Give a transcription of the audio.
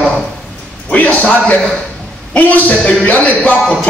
Woyɛ saa adeɛ no a, wohu sɛ awia no rekɔ akɔtɔ.